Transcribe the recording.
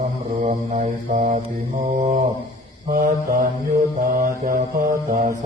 ำรวมในปาฏิโมกข์ Mattaññutā ca